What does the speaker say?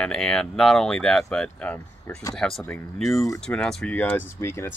And not only that, but we're supposed to have something new to announce for you guys this week, and it's